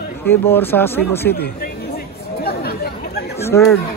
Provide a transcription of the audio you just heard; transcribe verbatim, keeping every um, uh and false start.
Favor sa Cebu City. Serve.